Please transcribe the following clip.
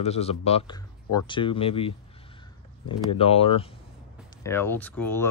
This is a buck or two, maybe a dollar. Yeah, old school.